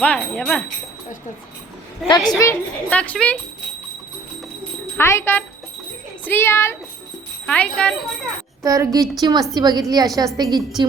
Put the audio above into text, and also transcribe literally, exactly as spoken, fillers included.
वा या बा. तक्षवी, तक्षवी, हाय कर. श्रीयाल, हाय कर. तर गीतची मस्ती बघितली, अशी असते गीतची.